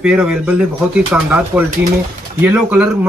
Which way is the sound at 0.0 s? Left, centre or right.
Centre.